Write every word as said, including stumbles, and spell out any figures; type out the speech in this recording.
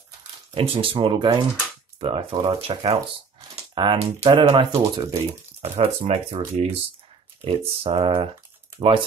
Interesting small little game that I thought I'd check out, and better than I thought it would be. I'd heard some negative reviews. It's uh, lighter.